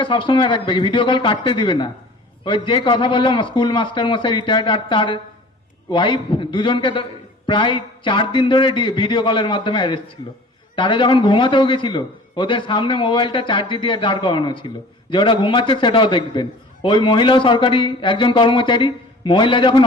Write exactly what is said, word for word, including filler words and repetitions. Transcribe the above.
সবসময় রাখবে, video call কাটতে দিবে না। ওই যে কথা বললাম, স্কুল মাস্টার মশাই রিটায়ার্ড আর তার ওয়াইফ দুজনকে দ- প্রায় চার দিন ধরে ভিডিও কলের মাধ্যমে অ্যারেস্ট ছিল। তারা যখন ঘুমাতেও গেছিল, ওদের সামনে মোবাইলটা চার্জে দিয়ে দাঁড় করানো ছিল যে ওরা ঘুমাচ্ছে সেটাও দেখবেন। ওই মহিলাও সরকারি একজন কর্মচারী। মহিলা যখন।